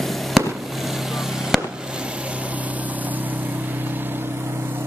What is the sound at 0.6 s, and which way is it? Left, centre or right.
Vehicle, centre.